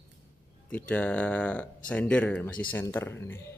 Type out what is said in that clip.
Tidak sender, masih center ini.